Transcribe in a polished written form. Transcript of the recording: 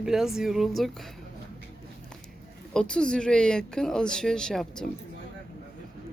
Biraz yorulduk. 30 euroya yakın alışveriş yaptım.